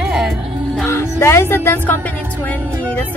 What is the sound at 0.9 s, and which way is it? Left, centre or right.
Speech, left.